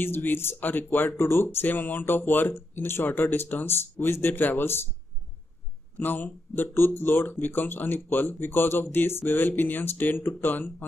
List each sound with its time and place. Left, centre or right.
0.0 s speech: left
1.2 s speech: left
5.9 s speech: left